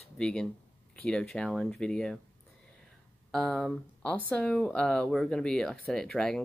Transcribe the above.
Vegan keto challenge video. Also, we're going to be, like I said, at Dragon.